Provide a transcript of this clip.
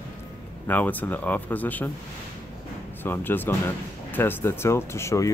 Now it's in the off position. So I'm just gonna test the tilt to show you.